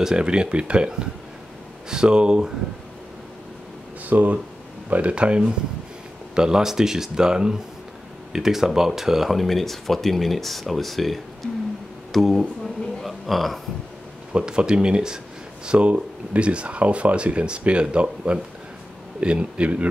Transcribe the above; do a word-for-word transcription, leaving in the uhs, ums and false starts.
And everything is prepared. So, so by the time the last stitch is done, it takes about uh, how many minutes? fourteen minutes, I would say. Mm. Two, uh, fourteen minutes. So this is how fast you can spay a dog. In if